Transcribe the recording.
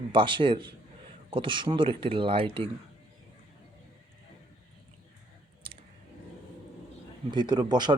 বাঁশের কত সুন্দর একটি লাইটিং, ভিতরে বসার।